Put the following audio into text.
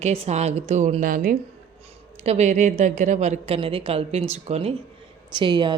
సాగుతూ ఉండాలి. ఇంకా వేరే దగ్గర వర్క్ అనేది కల్పించుకొని చేయాలి.